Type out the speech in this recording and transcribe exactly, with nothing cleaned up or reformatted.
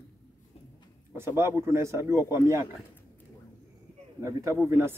Kwa sababu tunahesabiwa kwa miaka na vitabu vina.